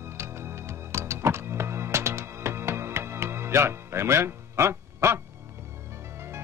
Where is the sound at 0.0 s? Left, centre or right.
Right.